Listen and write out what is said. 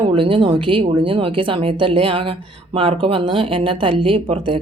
ഒളിഞ്ഞു നോക്കി. ഒളിഞ്ഞു നോക്കിയ സമയത്തല്ലേ ആ മാർക്കോ വന്ന് എന്നെ തല്ലി പുറത്തേക്ക്.